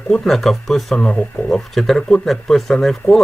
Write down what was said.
Чотирикутника, вписаного в коло. В чотирикутник, вписаний в коло.